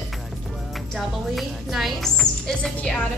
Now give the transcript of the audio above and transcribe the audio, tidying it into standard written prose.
Doubly nice is if you add a